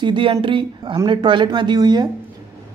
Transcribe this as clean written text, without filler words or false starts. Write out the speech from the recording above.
सीधी entry हमने toilet में दी हुई है।